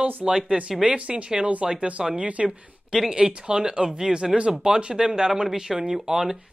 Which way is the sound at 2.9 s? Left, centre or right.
Centre.